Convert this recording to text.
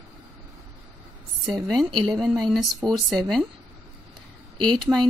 7, 11 minus 4 7, 8 minus